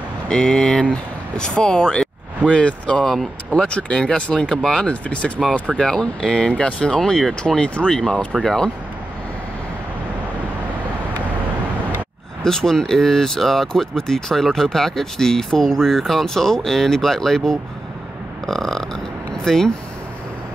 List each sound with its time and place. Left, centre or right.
0.3 s speech: centre
8.4 s speech: centre
12.4 s speech: centre